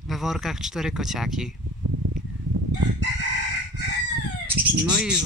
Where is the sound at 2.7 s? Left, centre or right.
Right.